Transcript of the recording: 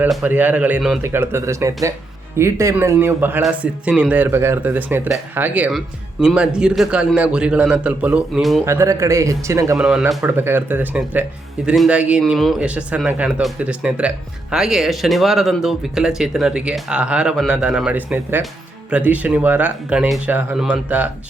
ಪರಿಹಾರಗಳೇನು ಅಂತ ಕೇಳ್ತಿದ್ರೆ ಸ್ನೇಹಿತರೆ, ಈ ಟೈಮ್ನಲ್ಲಿ ನೀವು ಬಹಳ ಶಿಸ್ತಿನಿಂದ ಇರಬೇಕಾಗಿರ್ತದೆ ಸ್ನೇಹಿತರೆ. ಹಾಗೆ ನಿಮ್ಮ ದೀರ್ಘಕಾಲೀನ ಗುರಿಗಳನ್ನು ತಲುಪಲು ನೀವು ಅದರ ಕಡೆ ಹೆಚ್ಚಿನ ಗಮನವನ್ನು ಕೊಡಬೇಕಾಗಿರ್ತದೆ ಸ್ನೇಹಿತರೆ. ಇದರಿಂದಾಗಿ ನೀವು ಯಶಸ್ಸನ್ನು ಕಾಣ್ತಾ ಹೋಗ್ತೀರಿ ಸ್ನೇಹಿತರೆ. ಹಾಗೆ ಶನಿವಾರದಂದು ವಿಕಲಚೇತನರಿಗೆ ಆಹಾರವನ್ನು ದಾನ ಮಾಡಿ ಸ್ನೇಹಿತರೆ. ಪ್ರತಿ ಶನಿವಾರ ಗಣೇಶ, ಹನುಮಂತ.